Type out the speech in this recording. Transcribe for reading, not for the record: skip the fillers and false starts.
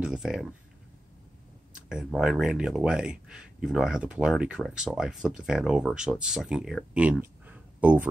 The fan, and mine ran the other way, even though I had the polarity correct. So I flipped the fan over so it's sucking air in over.